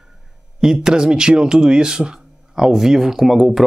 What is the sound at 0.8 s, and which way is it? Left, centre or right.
Speech, centre.